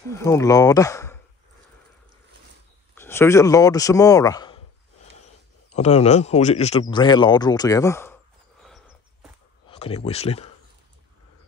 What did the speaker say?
Old larder. So is it a larder Samara? I don't know. Or is it just a rare larder altogether? I can hear whistling.